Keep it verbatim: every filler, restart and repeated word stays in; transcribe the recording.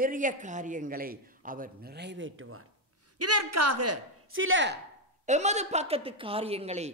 பெரிய காரியங்களை அவர் நிறைவேற்றுவார். இதற்காக சில எமது பக்கத்து காரியங்களை.